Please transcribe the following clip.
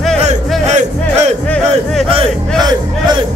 Hey, hey, hey, hey, hey, hey, hey.